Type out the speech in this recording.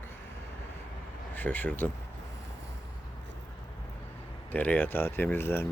Şaşırdım. Dere yatağı temizlenmiş.